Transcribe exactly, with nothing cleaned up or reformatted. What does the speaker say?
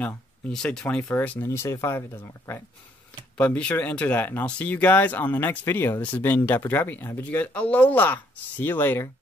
Know, when you say twenty first and then you say five, it doesn't work, right? But be sure to enter that, and I'll see you guys on the next video. This has been Dapper Draby, and I bid you guys alola. See you later.